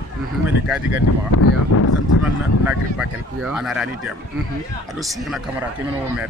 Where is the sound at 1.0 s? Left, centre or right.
Left.